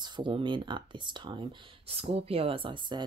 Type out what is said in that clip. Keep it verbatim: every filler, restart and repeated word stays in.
Forming at this time. Scorpio, as I said,